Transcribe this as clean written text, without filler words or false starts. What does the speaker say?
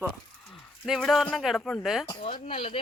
ഇത് ഇവിടെ ഒരെണ്ണം കിടപ്പുണ്ട്.